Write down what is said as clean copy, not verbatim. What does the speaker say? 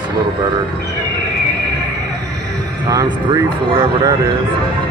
A little better. Times 3 for whatever that is.